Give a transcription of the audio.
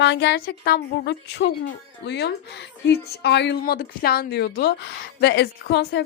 Ben gerçekten burada çok mutluyum. Hiç ayrılmadık falan diyordu. Ve eski konsept.